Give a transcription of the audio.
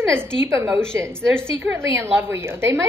Has deep emotions. They're secretly in love with you. They might